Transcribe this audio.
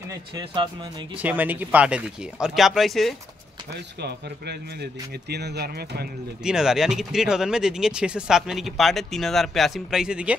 6-7 महीने की। 6 महीने की पार्ट है देखिए। और क्या प्राइस है? इसको ऑफर प्राइस में दे देंगे 3000 में फाइनल दे देंगे। 3000 यानी कि 3000 में दे देंगे। 6 से 7 महीने की पार्ट है, 3000 पे आसिम प्राइस है देखिए।